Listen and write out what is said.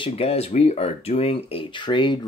Guys, we are doing a trade